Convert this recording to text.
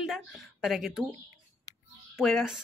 Para que tú puedas.